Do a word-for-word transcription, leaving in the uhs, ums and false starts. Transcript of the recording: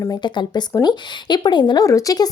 అయితే కలిపేసుకుని ఇప్పుడు ఇందులో రుచికి.